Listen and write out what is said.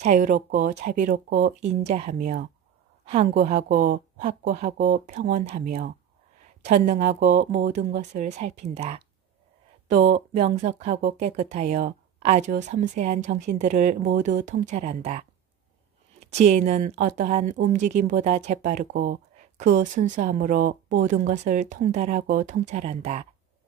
자유롭고 자비롭고 인자하며 항구하고 확고하고 평온하며 전능하고 모든 것을 살핀다. 또 명석하고 깨끗하여 아주 섬세한 정신들을 모두 통찰한다. 지혜는 어떠한 움직임보다 재빠르고 그 순수함으로 모든 것을 통달하고 통찰한다.